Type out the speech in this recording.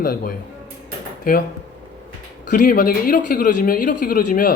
된다는 거예요. 돼요? 그림이 만약에 이렇게 그려지면.